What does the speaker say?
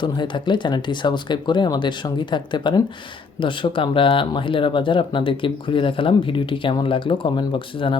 নতুন হয়ে থাকলে চ্যানেলটি সাবস্ক্রাইব করে আমাদের সঙ্গেই থাকতে পারেন। দর্শক, আমরা মাহিলাড়া বাজার আপনাদেরকে ঘুরিয়ে দেখালাম। ভিডিওটি কেমন লাগলো কমেন্ট বক্সে জানাবেন।